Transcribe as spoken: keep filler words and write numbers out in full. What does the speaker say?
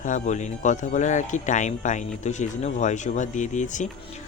বলিনি, কথা বলার আর কি টাইম পাইনি, তো সেই জন্য ভয়েস ওভার দিয়ে দিয়েছি।